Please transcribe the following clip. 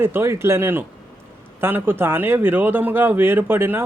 వారితో ఇట్లనెను, తనకు తానే విరోధముగా వేరుపడిన.